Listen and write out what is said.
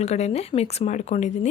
ಒಳಗಡೆನೆ ಮಿಕ್ಸ್ ಮಾಡ್ಕೊಂಡಿದ್ದೀನಿ.